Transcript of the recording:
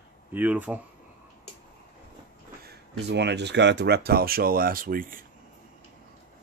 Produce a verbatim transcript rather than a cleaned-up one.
Beautiful. This is the one I just got at the reptile show last week.